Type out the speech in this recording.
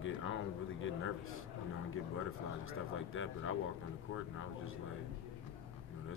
I don't really get nervous, I get butterflies and stuff like that. But I walked on the court and I was just like, you know,